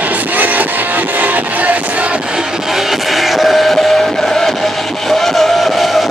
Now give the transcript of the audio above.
(no speech)